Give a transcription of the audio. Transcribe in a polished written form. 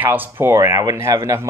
House poor and I wouldn't have enough